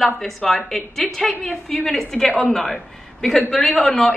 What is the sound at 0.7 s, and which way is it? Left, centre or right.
A woman's voice, centre.